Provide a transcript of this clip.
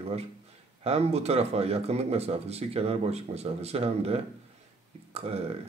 Var. Hem bu tarafa yakınlık mesafesi, kenar boşluk mesafesi hem de